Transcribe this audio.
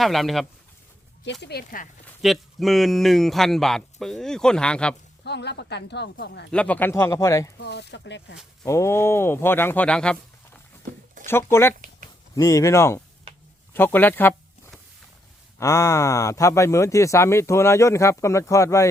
ลำนี่ครับ 71ค่ะ 71,000 บาทปื้อค้นหางครับ ท้องรับประกันท้องท้องค่ะ รับประกันทองกับพ่อใด พอช็อกโกแลตค่ะ โอ้พ่อดังพ่อดังครับ ช็อกโกแลต นี่พี่น้อง ช็อกโกแลตครับ ถ้าไปเหมือนที่3 มิถุนายนครับกำหนดคลอดไว้